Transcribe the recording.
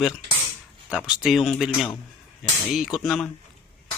Tapos ito yung bell niya, oh. Yan, naiikot naman.